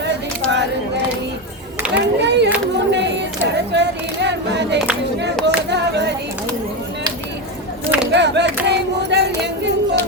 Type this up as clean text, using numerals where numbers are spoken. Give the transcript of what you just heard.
பாருங்கடி. கங்கை யமுனை சரஸ்வதி நர்மதை கிருஷ்ண கோதாவரி நதி துங்கபத்ரை முதல் எங்கும்.